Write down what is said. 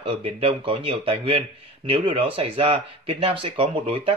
Ở Biển Đông có nhiều tài nguyên. Nếu điều đó xảy ra, Việt Nam sẽ có một đối tác.